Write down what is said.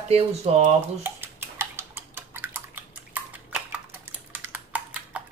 Bater os ovos.